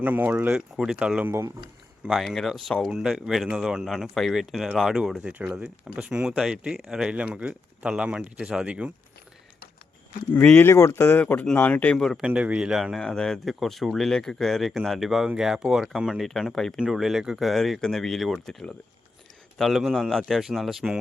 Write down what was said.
മുകളിൽ കൂടി തള്ളുമ്പം ഭയങ്കര സൗണ്ട് വരുന്നത് കൊണ്ടാണ് 5/8 റാഡ് കൊടുത്തിട്ടുള്ളത്. അപ്പോൾ സ്മൂത്തായിട്ട് റെയിൽ നമുക്ക് തള്ളാൻ വേണ്ടിയിട്ട് സാധിക്കും. വീല് കൊടുത്തത് കുറച്ച് 450 റുപ്യന്റെ വീലാണ്. അതായത് കുറച്ച് ഉള്ളിലേക്ക് കയറി നിൽക്കുന്ന അടിഭാഗം ഗ്യാപ്പ് കുറക്കാൻ വേണ്ടിയിട്ടാണ് പൈപ്പിന്റെ ഉള്ളിലേക്ക് കയറി നിൽക്കുന്ന വീല് കൊടുത്തിട്ടുള്ളത്. തള്ളുമ്പോൾ അത്യാവശ്യം നല്ല സ്മൂത്ത്.